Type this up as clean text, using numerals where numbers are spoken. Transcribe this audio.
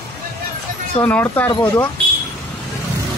So ನೋಡ್ತಾ ಇರ್ಬೋದು.